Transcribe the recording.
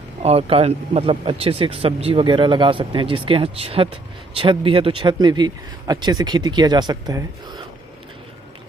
और का मतलब अच्छे से सब्जी वगैरह लगा सकते हैं। जिसके यहाँ छत भी है तो छत में भी अच्छे से खेती किया जा सकता है।